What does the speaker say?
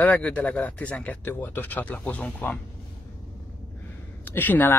Levegőt, de legalább 12 voltos csatlakozónk van. És innen.